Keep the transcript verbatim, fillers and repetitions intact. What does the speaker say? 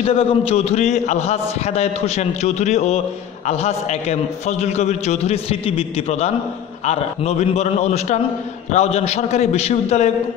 বেগম চৌধুরী, আলহাজ হেদায়েত হোসেন চৌধুরী ও আলহাজ এক এম ফজলুল কবির চৌধুরী স্মৃতিবৃত্তি প্রদান আর নবীনবরণ অনুষ্ঠান রাউজান সরকারি বিশ্ববিদ্যালয়।